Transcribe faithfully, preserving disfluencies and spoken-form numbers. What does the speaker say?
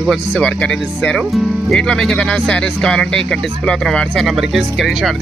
వచ్చేసి వర్క్ అనేది ఇస్తారు. వీటిలో మీకు ఏదైనా శారీస్ కావాలంటే ఇక్కడ డిస్ప్లే అవుతున్న వాట్సాప్ నెంబర్కి స్క్రీన్ షాట్.